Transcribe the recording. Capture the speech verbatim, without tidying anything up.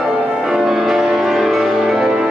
(no speech)